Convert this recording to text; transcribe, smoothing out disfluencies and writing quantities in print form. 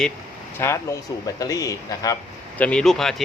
ตย์ชาร์จลงสู่แบตเตอรี่นะครับ จะมีรูปพระอาทิตย์